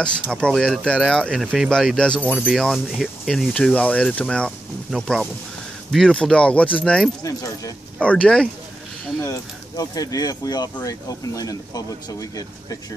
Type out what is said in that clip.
I'll probably edit that out, and if anybody doesn't want to be on in YouTube, I'll edit them out. No problem. Beautiful dog. What's his name? His name's RJ. RJ. And the OKDF, we operate openly in the public, so we get pictures.